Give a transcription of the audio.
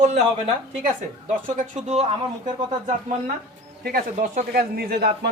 বললে হবে না, ঠিক আছে? দর্শকের শুধু আমার মুখের কথা জাতমান না, ঠিক আছে? দর্শকের কাছে নিজে জাতমান।